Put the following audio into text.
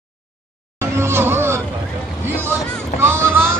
Under the hood. He likes to call it.